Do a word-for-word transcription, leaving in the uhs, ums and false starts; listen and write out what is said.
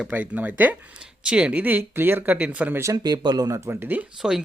ప్రయత్నం అయితే చేయండి. ఇది clear cut information పేపర్లో ఉన్నటువంటిది. సో.